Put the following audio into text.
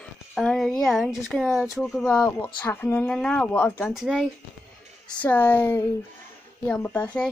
Yeah, I'm just gonna talk about what's happening now, what I've done today. So, yeah, on my birthday.